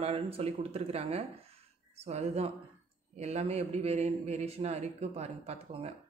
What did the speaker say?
சொல்லி கொடுத்துருக்குறாங்க. ஸோ அதுதான் எல்லாமே எப்படி வேரியேஷனாக இருக்குது பாருங்கள், பார்த்துக்கோங்க.